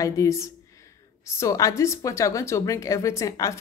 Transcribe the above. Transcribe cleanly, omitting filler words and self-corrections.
Like this. So at this point, you are going to bring everything out.